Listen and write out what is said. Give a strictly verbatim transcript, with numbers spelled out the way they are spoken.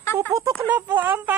Puputok na po ang